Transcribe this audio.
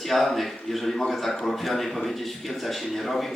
Specjalnych, jeżeli mogę tak kolokwialnie powiedzieć, w Kielcach się nie robi.